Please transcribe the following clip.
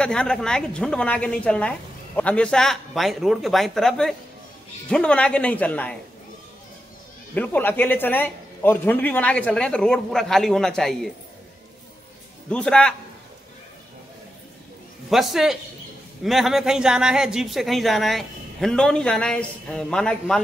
ध्यान रखना है कि झुंड बना के नहीं चलना है और हमेशा रोड के बाईं तरफ झुंड बना के नहीं चलना है, बिल्कुल अकेले चलें और झुंड भी बना के चल रहे हैं तो रोड पूरा खाली होना चाहिए। दूसरा, बस से में हमें कहीं जाना है, जीप से कहीं जाना है, हिंडौन ही जाना है, मान।